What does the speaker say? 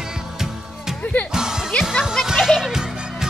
Und jetzt noch mit.